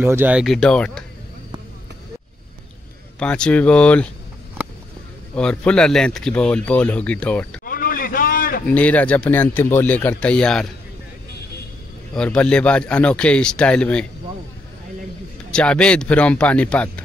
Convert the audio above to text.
हो जाएगी डॉट। पांचवी बॉल और फुलर लेंथ की बॉल, बॉल होगी डॉट। नीरज अपने अंतिम बॉल लेकर तैयार और बल्लेबाज अनोखे स्टाइल में जावेद फ्रॉम पानीपत।